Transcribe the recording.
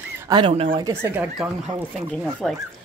I don't know. I guess I got gung-ho thinking of like